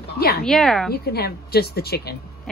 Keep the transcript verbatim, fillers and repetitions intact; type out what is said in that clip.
Yeah. Yeah. You can have just the chicken.